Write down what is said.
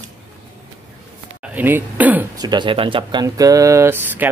Ini sudah saya tancapkan ke